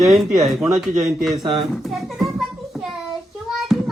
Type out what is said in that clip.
जयंती आहे. कोणाची जयंती आहे सांग? छत्रपती शिवाजी.